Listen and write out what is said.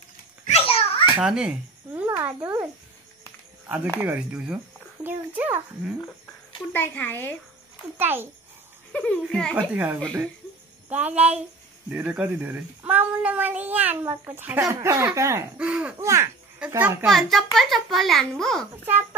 सानी, हजुर। आज के गरिस् दिउँसो? दिउँसो कुटाइ खाए। कुटाइ। कति खायो कुटाइ? धेरै। धेरै? कति धेरै? मामुले मलाई यहाँ हान्नुभएको छैन। कहाँ कहाँ? यहाँ। चप्पल चप्पल चप्पल हान्नुभयो।